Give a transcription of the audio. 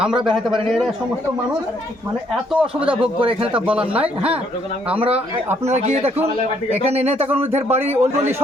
আমরা বেড়াতে পারি না। এরা সমস্ত মানুষ মানে এত অসুবিধা ভোগ করে এখানে তা বলার নাই। হ্যাঁ, আমরা আপনারা গিয়ে দেখুন, এখানে নেতাকর্মীদের বাড়ি অলিগলি।